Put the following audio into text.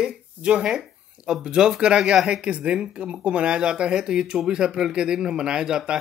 जो है ऑब्जर्व करा गया है, किस दिन को मनाया जाता है? तो ये 24 अप्रैल के दिन मनाया जाता।